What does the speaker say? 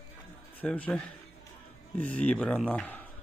Це вже зібрано.